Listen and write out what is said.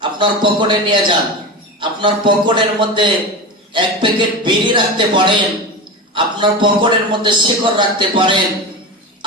আপনার পকেটে নিয়ে যান। আপনার পকেটের মধ্যে এক প্যাকেট বিড়ি রাখতে পারেন, আপনার পকেটের মধ্যে শিকড় রাখতে পারেন।